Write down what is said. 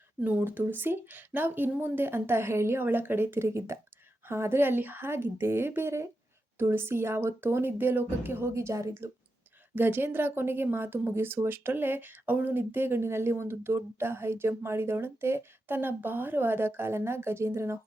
ನೋಡು ತುಳಸಿ, ನಾವು ಇನ್ಮುಂದೆ ಅಂತ ಹೇಳಿ ಅವಳ ಕಡೆ ತಿರುಗಿದ್ದ. ಆದರೆ ಅಲ್ಲಿ ಹಾಗಿದ್ದೇ ಬೇರೆ. ತುಳಸಿ ಯಾವತ್ತೋ ನಿದ್ದೆ ಲೋಕಕ್ಕೆ ಹೋಗಿ ಜಾರಿದ್ಲು. ಗಜೇಂದ್ರ ಕೊನೆಗೆ ಮಾತು ಮುಗಿಸುವಷ್ಟರಲ್ಲೇ ಅವಳು ನಿದ್ದೆಗಣ್ಣಿನಲ್ಲಿ ಒಂದು ದೊಡ್ಡ ಹೈ ಜಂಪ್ ಮಾಡಿದವಳಂತೆ ತನ್ನ ಭಾರವಾದ ಕಾಲನ್ನು ಗಜೇಂದ್ರನ.